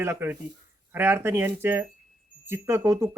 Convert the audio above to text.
कळती. खऱ्या अर्थाने यांचे जितकं कौतुक.